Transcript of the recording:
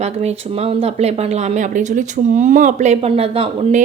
பார்க்குமே, சும்மா வந்து அப்ளை பண்ணலாமே அப்படின்னு சொல்லி சும்மா அப்ளை பண்ணது தான். ஒன்றே.